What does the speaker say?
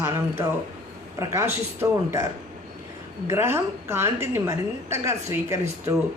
స్థానంతో ప్రకాశిస్తూ ఉంటారు. గ్రహం కాంతిని మరింతగా స్వీకరిస్తూ.